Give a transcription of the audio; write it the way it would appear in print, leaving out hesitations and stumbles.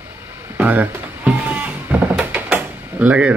आजा लगे।